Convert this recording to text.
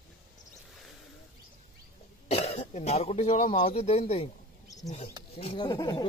ये नारकोटिक्स वाला मुआवजा दें नहीं।